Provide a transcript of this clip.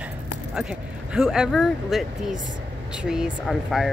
Okay, whoever lit these trees on fire.